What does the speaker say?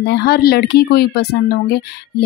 हैं, हर लड़की को ही पसंद होंगे।